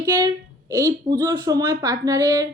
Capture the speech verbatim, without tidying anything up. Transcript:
এই পুজোর সময় পার্টনারের।